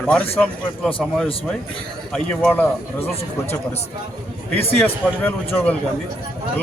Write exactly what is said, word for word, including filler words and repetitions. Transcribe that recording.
పారిశ్రామికవేత్తల సమావేశమై అయ్యి వాళ్ళ రిజల్ట్స్ ఇప్పుడు వచ్చే పరిస్థితి. టీసీఎస్ పదివేల ఉద్యోగాలు కానీ.